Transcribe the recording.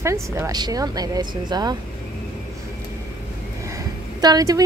Expensive though, actually, aren't they? Those ones are. Darling, did we